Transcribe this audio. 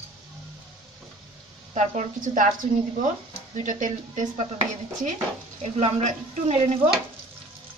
তারপর কিছু দারচিনি দিব, দুইটা তেজপাতা দিয়ে দিচ্ছি। এগুলো আমরা একটু নেড়ে নেব।